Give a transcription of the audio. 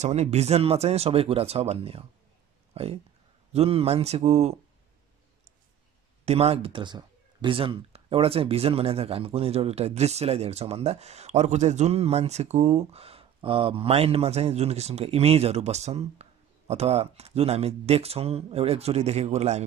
भने भिजनमा चाहिँ सबै कुरा छ भन्ने हो है। जुन मान्छेको दिमागभित्र छ भिजन, एउटा चाहिँ भिजन भने चाहिँ हामी कुनै एउटा दृश्यलाई हेर्छौँ भन्दा अर्को चाहिँ जुन मान्छेको माइन्डमा चाहिँ जुन किसिमका इमेजहरू बस्छन् अथवा जुन हामी देख्छौँ, एउटा एकचोटि देखेको कुरालाई हामी।